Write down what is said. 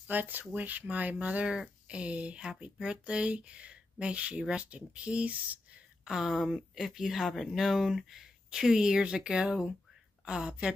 Let's wish my mother a happy birthday. May she rest in peace. If you haven't known, 2 years ago, February.